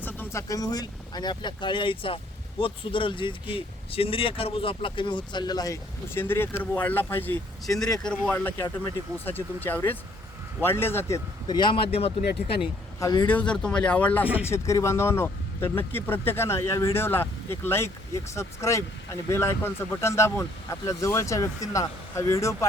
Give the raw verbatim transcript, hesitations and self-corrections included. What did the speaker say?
तुमचा कमी होईल आणि आपल्या काळी आईचा पोत सुधरल. जे की सेंद्रिय कर्ब जो आपला कमी होत चाललेला आहे, तो सेंद्रिय कर्ब वाढला पाहिजे. सेंद्रिय कर्ब वाढला की ऑटोमॅटिक ऊसाचे तुमचे ॲव्हरेज वाढले जातात. तर या माध्यमातून या ठिकाणी हा व्हिडिओ जर तुम्हाला आवडला असेल शेतकरी बांधवांनो, तर नक्की प्रत्येकानं या व्हिडिओला एक लाईक, एक सबस्क्राईब आणि बेल आयकॉनचं बटन दाबून आपल्या जवळच्या व्यक्तींना हा व्हिडिओ.